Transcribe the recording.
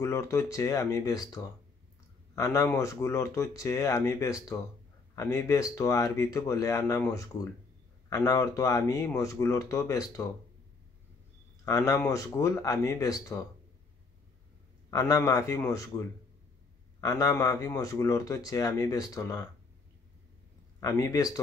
অর্থ হচ্ছে আমি ব্যস্ত। আনা মশগুল অর্থ হচ্ছে আমি ব্যস্ত। আমি ব্যস্ত আরবিতে বলে আনা মশগুল। আনা অর্থ আমি, মশগুল অর্থ ব্যস্ত। আনা মশগুল, আমি ব্যস্ত। আনা মাফি মশগুল। আনা মাফি মশগুল অর্থ হচ্ছে আমি ব্যস্ত না। আমি ব্যস্ত।